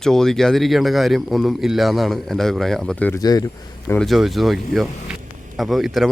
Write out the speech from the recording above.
ചോദിക്കാതിരിക്കേണ്ട കാര്യം ഒന്നും ഇല്ല എന്നാണ് എന്റെ അഭിപ്രായം. അപ്പോൾ തീർച്ചയായിട്ടും നിങ്ങൾ ചോദിച്ചു നോക്കിക്കോ. അപ്പോൾ ഇത്തരം.